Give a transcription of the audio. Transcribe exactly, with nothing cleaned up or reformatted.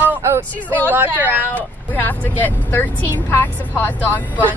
Oh, she's we locked her out. We have to get thirteen packs of hot dog buns.